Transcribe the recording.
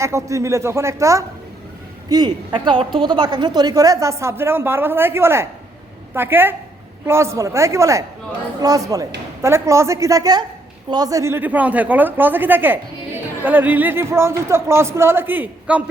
একত্রে মিলে যখন একটা কি একটা অর্থবোধক বাক্যাংশ তৈরি করে, যার সাবজেক্ট এবং ভার্ব আছে, তাকে কি বলে? তাকে ক্লজ বলে। তাকে কি বলে? ক্লজ বলে। তাহলে ক্লজে কি থাকে? ক্লজে রিলেটিভ প্রোনাউন থাকে। ক্লজে কি থাকে? তাহলে রিলেটিভ প্রোনাউন যুক্ত ক্লজগুলো হলো কি?